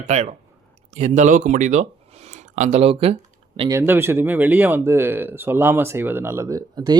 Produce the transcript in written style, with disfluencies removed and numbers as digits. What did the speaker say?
ஆகிடும். எந்த அளவுக்கு முடியுதோ அந்தளவுக்கு நீங்கள் எந்த விஷயத்தையுமே வெளியே வந்து சொல்லாமல் செய்வது நல்லது.